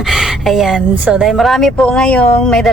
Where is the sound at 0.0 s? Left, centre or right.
Centre.